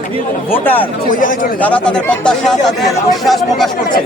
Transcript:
Voter তারা তাদের প্রত্যাশা, তাদের উচ্ছ্বাস প্রকাশ করছে।